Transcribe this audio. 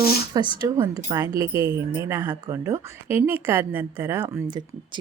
First ಒಂದು ಬಾಣಲಿಗೆ ಎಣ್ಣೆನ ಹಾಕ್ಕೊಂಡು, ಎಣ್ಣೆ ಕಾದ ನಂತರ ಒಂದು.